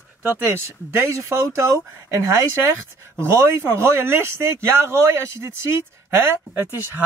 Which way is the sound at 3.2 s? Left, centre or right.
Right.